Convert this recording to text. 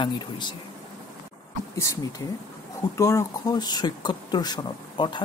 দাঙি ধৰিছে। স্মিথে 1776 চনত, অৰ্থাৎ।